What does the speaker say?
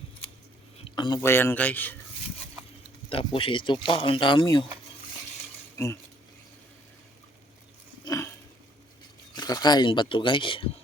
Ano ba yan, guys? Tapos ito pa, ang dami oh. Nakakain ba to, guys?